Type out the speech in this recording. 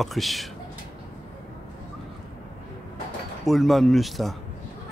Akış. Ulmer Münster.